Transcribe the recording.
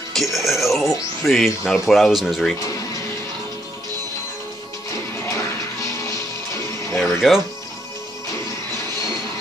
Kill me. Now to put out of his misery. There we go.